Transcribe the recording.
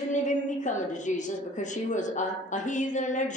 Shouldn't even be coming to Jesus because she was a heathen and a